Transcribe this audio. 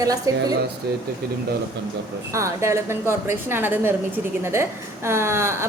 Kerala State Film Development Corporation. Development കോർപ്പറേഷനാണ് അത് നിർമ്മിച്ചിരിക്കുന്നത്.